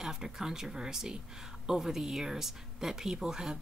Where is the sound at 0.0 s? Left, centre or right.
Centre.